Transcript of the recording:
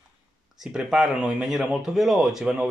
Si preparano in maniera molto veloce, vanno